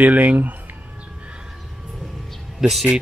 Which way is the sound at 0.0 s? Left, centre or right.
Right.